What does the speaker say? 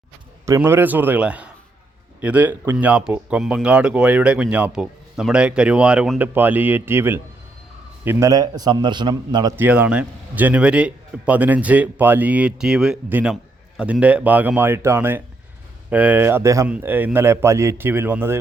പ്രിയമുള്ളവരെ സുഹൃത്തുക്കളെ, ഇത് കുഞ്ഞാപ്പു, കൊമ്പങ്കാട് കോയയുടെ കുഞ്ഞാപ്പു. നമ്മുടെ കരുവാരകുണ്ട് പാലിയേറ്റീവിൽ ഇന്നലെ സന്ദർശനം നടത്തിയതാണ്. ജനുവരി 15 പാലിയേറ്റീവ് ദിനം, അതിൻ്റെ ഭാഗമായിട്ടാണ് അദ്ദേഹം ഇന്നലെ പാലിയേറ്റീവിൽ വന്നത്.